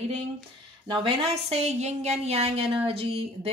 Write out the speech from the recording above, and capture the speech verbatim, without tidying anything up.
Reading. Now, when I say yin and yang energy,